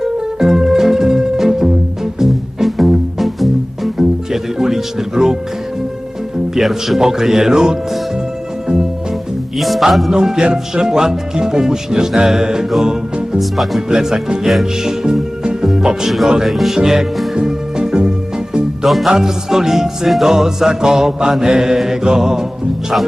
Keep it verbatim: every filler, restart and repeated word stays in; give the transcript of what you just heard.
Kiedy uliczny bruk pierwszy pokryje lód i spadną pierwsze płatki puchu śnieżnego, spakuj plecak i jedź po przygodę i śnieg do Tatr stolicy, do Zakopanego.